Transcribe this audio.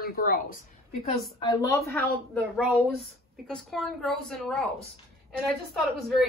Grows, because I love how the rows, because corn grows in rows. And I just thought it was very